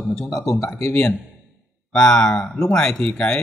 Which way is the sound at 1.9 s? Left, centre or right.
Centre.